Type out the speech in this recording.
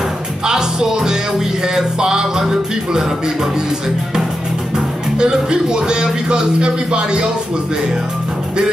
I saw there we had 500 people at Amoeba Music. And the people were there because everybody else was there. They